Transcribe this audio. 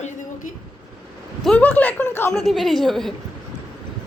আমি যদি বকি? তুই বকলে এক্ষুনি কামড়ে দিয়ে বেরিয়ে যাবে।